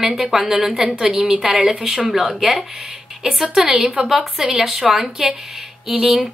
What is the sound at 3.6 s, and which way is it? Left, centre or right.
A woman's voice, centre.